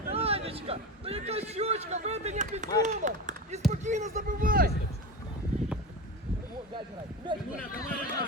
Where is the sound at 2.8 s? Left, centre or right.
Right.